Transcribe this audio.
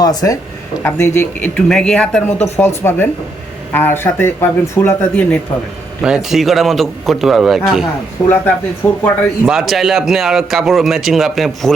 আছে। আপনি যে একটু ম্যাগি হাতার মতো ফলস পাবেন, আর সাথে পাবেন ফুল হাতা দিয়ে নেট পাবেন। মানে থ্রি কোয়ার্টার মতো করতে পারবে আর কি। হ্যাঁ, ফুল হাতা আপনি ফোর কোয়ার্টার বা চাইলে আপনি আর কাপড় ম্যাচিং আপনি ফুল।